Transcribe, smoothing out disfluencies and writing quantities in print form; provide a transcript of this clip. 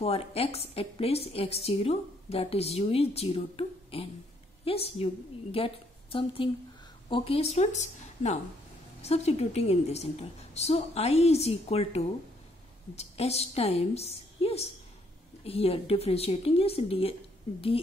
For x at place x0, that is u is 0 to n. Yes, you get something. Okay, students, now substituting in this interval. So I is equal to h times, yes, here differentiating, yes,